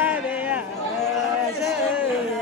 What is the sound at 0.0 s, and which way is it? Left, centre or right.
Chatter, centre.